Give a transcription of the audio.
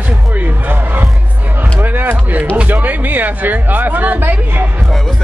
For you. Go ahead and ask her. Don't make me ask her. I'll ask her. Baby.